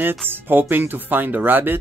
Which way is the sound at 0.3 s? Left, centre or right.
Centre.